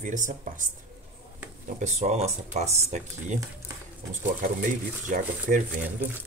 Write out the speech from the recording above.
Vira essa pasta. Então, pessoal, nossa pasta está aqui. Vamos colocar o meio litro de água fervendo.